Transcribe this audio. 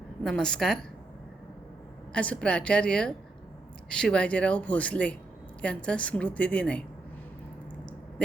नमस्कार. आज प्राचार्य शिवाजीराव भोसले यांचा स्मृतिदिन आहे.